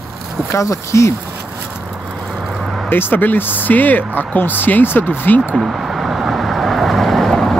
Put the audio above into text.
O caso aqui é estabelecer a consciência do vínculo.